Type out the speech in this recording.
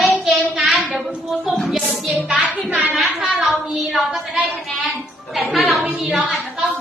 ล่นเกมกัน เดี๋ยวคุณครูสุ่มหยิบการ์ดขึ้นมานะ ถ้าเรามีเราก็จะได้คะแนน แต่ถ้าเราไม่มีเราอาจจะต้อง